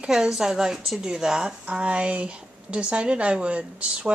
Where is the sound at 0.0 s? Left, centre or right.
Centre.